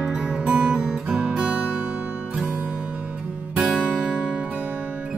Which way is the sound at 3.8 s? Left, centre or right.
Centre.